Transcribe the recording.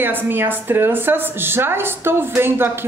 As minhas tranças, já estou vendo aqui.